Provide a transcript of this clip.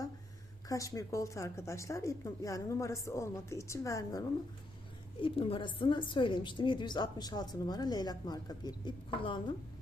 Kaşmir Gold arkadaşlar. İp yani numarası olmadığı için vermiyorum ama ip numarasını söylemiştim. 766 numara Leylak marka bir ip kullandım.